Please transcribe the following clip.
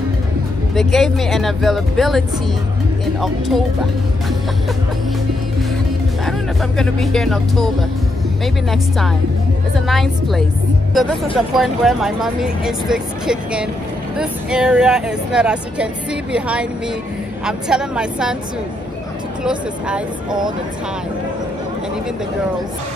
They gave me an availability in October. I don't know if I'm going to be here in October. Maybe next time. It's a nice place. So this is the point where my mommy instincts kick in. This area is not, as you can see behind me, I'm telling my son to close his eyes all the time, and even the girls.